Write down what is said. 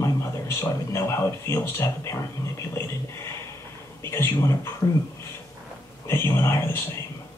My mother, so I would know how it feels to have a parent manipulated, because you want to prove that you and I are the same.